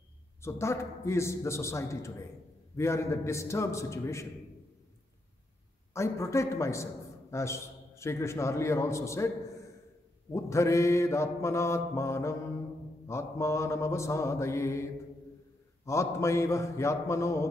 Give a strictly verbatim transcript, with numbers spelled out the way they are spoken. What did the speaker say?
So that is the society today. We are in the disturbed situation. I protect myself, as Sri Krishna earlier also said, Uddhared atmanatmanam atmanam avasadayet atmaiva hyatmano.